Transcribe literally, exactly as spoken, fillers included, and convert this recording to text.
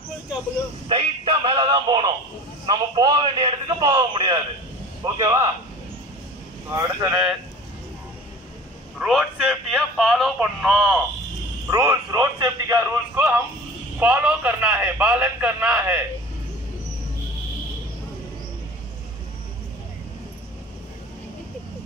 ஸ்ட்ரைட்டா மேலதான் போகணும். நம்ம போக வேண்டிய இடத்துக்கு போக முடியாது. ஓகேவா? அடுத்தது ரோட் சேஃப்டியை ஃபாலோ பண்ணணும். Rules, road safety का रूल्स को हम फॉलो करना है, पालन करना है।